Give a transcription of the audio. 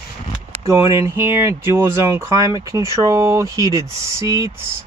Going in here, dual zone climate control, heated seats.